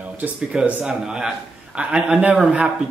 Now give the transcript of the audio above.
Just because, I don't know, I never am happy.